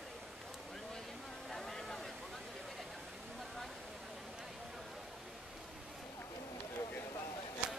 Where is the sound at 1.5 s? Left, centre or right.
Centre.